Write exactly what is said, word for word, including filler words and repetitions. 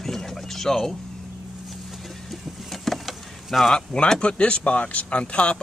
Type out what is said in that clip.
Like so. Now, when I put this box on top